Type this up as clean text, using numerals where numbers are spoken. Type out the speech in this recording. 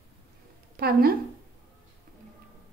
பாருங்கள்.